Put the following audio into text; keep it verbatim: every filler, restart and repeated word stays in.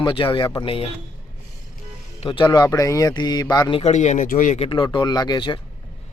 મજા આવી આપણને અહીંયા. તો ચાલો, આપણે અહીંયાથી બહાર નીકળીએ અને જોઈએ કેટલો ટોલ લાગે છે.